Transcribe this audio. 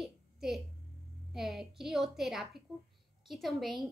crioterápico, que também